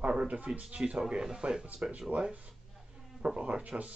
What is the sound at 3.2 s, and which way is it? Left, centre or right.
Speech, right.